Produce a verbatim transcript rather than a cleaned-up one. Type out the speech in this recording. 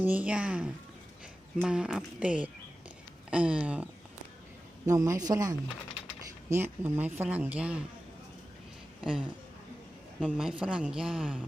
นี้ย่า มาอัปเดต เอ่อ หน่อไม้ฝรั่ง เนี่ยหน่อไม้ฝรั่งย่า เอ่อ หน่อไม้ฝรั่งย่า